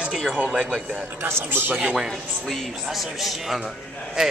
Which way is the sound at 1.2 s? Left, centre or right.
Right.